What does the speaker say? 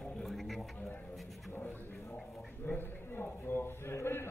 Flores également dans le sud-ouest et en Corse.